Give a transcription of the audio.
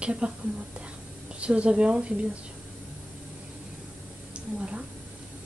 Par commentaire, si vous avez envie bien sûr. Voilà.